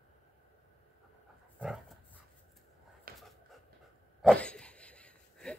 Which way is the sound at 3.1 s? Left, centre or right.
Right.